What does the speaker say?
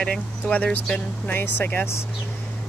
The weather's been nice, I guess.